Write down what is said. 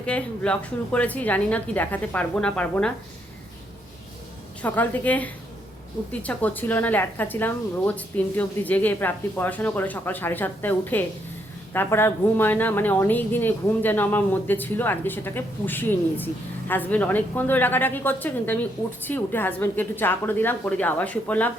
থেকে ব্লগ শুরু করেছি, জানি না কি দেখাতে পারবো না পারবো না। সকাল থেকে উঠতে ইচ্ছা করছিল না, ল্যাদ খাচ্ছিলাম। রোজ 3টে অবধি জেগে প্রাপ্তি পড়াশোনা করে সকাল 7:30টায় উঠে তারপর আর ঘুম হয় না, মানে অনেক দিনে ঘুম যেন আমার মধ্যে ছিল, আজকে সেটাকে পুষিয়ে নিয়েছি। হাজব্যান্ড অনেকক্ষণ ধরে ডাকাডাকি করছে, কিন্তু আমি উঠছি, উঠে হাজব্যান্ডকে একটু চা করে দিলাম, করে দিয়ে আবার শুয়ে পড়লাম।